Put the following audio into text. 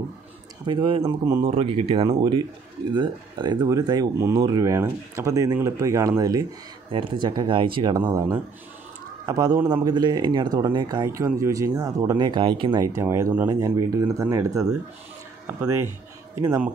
അപ്പോൾ ഇത് നമുക്ക് 300 രൂപയ്ക്ക് കിട്ടിയതാണ്. അതായത് ഒരു തൈ 300 രൂപയാണ്. അപ്പോൾ ഇത് നിങ്ങളിപ്പോൾ ഈ കാണുന്നതിൽ നേരത്തെ ചക്ക കായ്ച്ച് കിടന്നതാണ്. അപ്പോൾ അതുകൊണ്ട് നമുക്കിതിൽ ഇനി അടുത്ത ഉടനെ കായ്ക്കുമെന്ന് ചോദിച്ചു കഴിഞ്ഞാൽ അത് ഉടനെ കായ്ക്കുന്ന ഐറ്റം ആയതുകൊണ്ടാണ് ഞാൻ വീണ്ടും ഇതിനെ തന്നെ എടുത്തത്. അപ്പോൾ ദേ ഇനി നമുക്ക്.